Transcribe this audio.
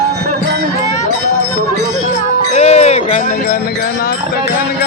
ए गण गण गणात गण.